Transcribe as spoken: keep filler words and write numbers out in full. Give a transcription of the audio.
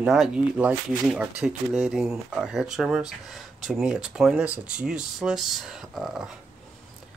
Not like using articulating uh, hair trimmers. To me, it's pointless. It's useless. Uh,